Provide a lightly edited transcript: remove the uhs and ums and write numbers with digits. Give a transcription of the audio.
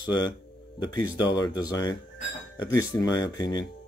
The Peace Dollar design, at least in my opinion.